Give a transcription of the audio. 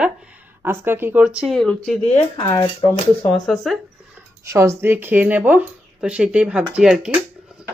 আজকে কি করছি, লুচি দিয়ে আর টমেটো সস আছে, সস দিয়ে খেয়ে নেব, তো সেটাই ভাবছি আর কি।